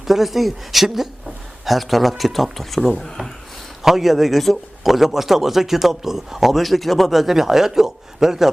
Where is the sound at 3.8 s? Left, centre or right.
Centre.